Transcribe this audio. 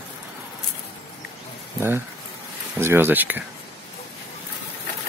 Да? Звездочка.